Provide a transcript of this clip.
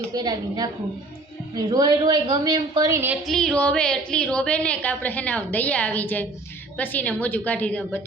પહેરાવી નાખું. રોય રોય ગમે એમ કરીને એટલી રોવે, એટલી રોવે ને કે આપણે એને આવ દયા આવી જાય. પછી એને મોજું કાઢી દઉં.